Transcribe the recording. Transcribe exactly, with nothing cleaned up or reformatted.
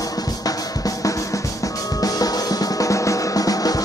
(no speech)